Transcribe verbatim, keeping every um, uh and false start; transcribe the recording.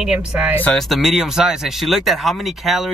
Medium size. So it's the medium size, and she looked at how many calories.